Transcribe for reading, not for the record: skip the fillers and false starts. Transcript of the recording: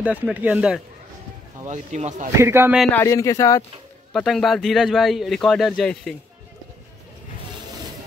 10 minute के अंदर। हवा कितनी मस्त आ रही। फिरका मैन आर्यन के साथ, पतंगबाज धीरज भाई, रिकॉर्डर जय सिंह।